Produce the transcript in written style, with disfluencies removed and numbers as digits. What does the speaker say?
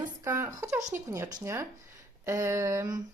Chociaż niekoniecznie.